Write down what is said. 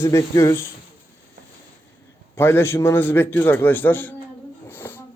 Bekliyoruz. Paylaşımlarınızı bekliyoruz arkadaşlar.